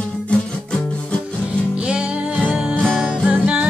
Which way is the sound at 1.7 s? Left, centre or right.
Right.